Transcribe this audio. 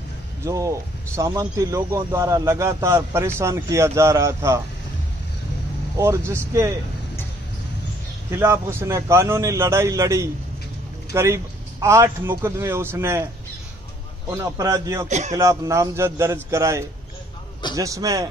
जो सामंती लोगों द्वारा लगातार परेशान किया जा रहा था और जिसके खिलाफ उसने कानूनी लड़ाई लड़ी। करीब 8 मुकदमे उसने उन अपराधियों के खिलाफ नामजद दर्ज कराए, जिसमें।